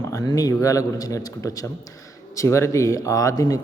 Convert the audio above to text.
అన్ని యుగాల గురించి నేర్చుకుంటూ వచ్చాం. చివరిది ఆధునిక.